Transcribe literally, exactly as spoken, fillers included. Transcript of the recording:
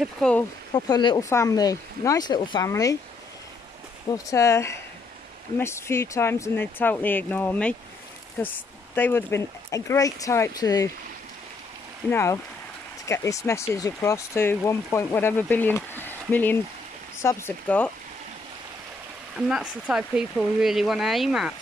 Typical proper little family, nice little family, but uh, I missed a few times and they totally ignore me, because they would have been a great type to, you know, to get this message across to one point whatever billion million subs they've got. And that's the type of people we really want to aim at.